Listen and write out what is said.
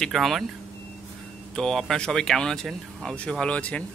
রহমান। তো আপনারা সবাই কেমন আছেন? অবশ্যই ভালো আছেন।